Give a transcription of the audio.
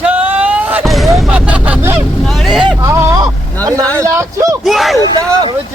તમે? આવો, આવો. નવી લાખ છું. હવે.